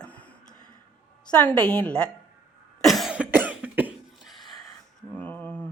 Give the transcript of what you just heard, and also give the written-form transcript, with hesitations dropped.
சண்டையும் இல்லை.